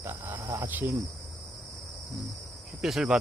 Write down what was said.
아침 햇빛을 받.